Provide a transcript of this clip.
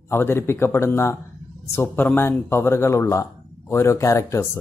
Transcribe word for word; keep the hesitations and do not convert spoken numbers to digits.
അവതരിപ്പിക്കപ്പെടുന്ന Superman പവറുകളുള്ള ഓരോ characters.